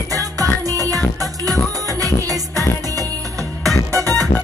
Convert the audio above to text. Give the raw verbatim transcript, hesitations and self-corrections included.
जापानी या पतलून इंग्लिस्तानी।